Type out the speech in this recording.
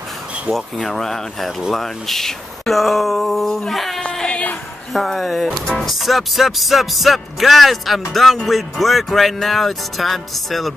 Walking around, had lunch. Hello. Hi. Hi. Sup, sup, sup, sup, guys? I'm done with work right now. It's time to celebrate.